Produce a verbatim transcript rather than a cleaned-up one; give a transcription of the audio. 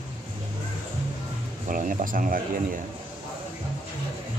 Bolongnya pasang lagi ini ya.